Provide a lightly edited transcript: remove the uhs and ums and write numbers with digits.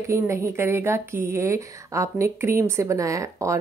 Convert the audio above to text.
यकीन नहीं करेगा कि ये आपने क्रीम से बनाया है। और